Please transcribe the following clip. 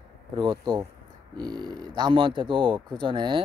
그리고 또 이 나무한테도 그 전에.